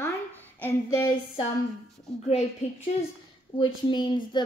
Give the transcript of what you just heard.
And there's some gray pictures, which means the